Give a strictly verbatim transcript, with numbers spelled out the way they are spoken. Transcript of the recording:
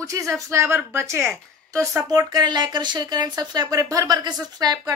कुछ ही सब्सक्राइबर बचे हैं, तो सपोर्ट करें, लाइक करें, शेयर करें, सब्सक्राइब करें, भर भर के सब्सक्राइब करें।